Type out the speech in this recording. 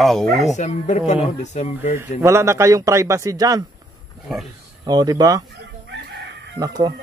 Oo. December pa, no? December, January. Wala na kayong privacy dyan. Oh, di ba? Nako.